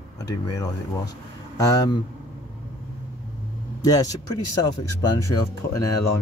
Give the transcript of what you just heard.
I didn't realise it was. Yeah, it's pretty self-explanatory. I've put an airline